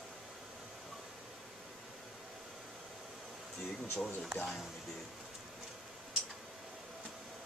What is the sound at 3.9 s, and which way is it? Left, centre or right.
Speech, centre.